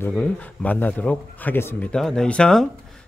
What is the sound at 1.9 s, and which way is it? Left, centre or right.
Speech, centre.